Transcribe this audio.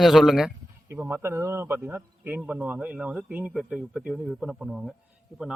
சொல்லுங்க. இப்போ மற்ற நிறுவனம் பார்த்தீங்கன்னா தேன் பண்ணுவாங்க, இல்லை வந்து தேனி பெட்டை உற்பத்தி வந்து விற்பனை பண்ணுவாங்க. இப்போ.